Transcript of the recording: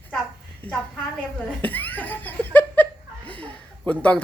จับท่าเล็บเลย คุณต้อง